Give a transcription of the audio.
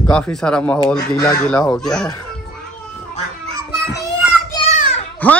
काफ़ी सारा माहौल गीला गीला हो गया है। हाँ।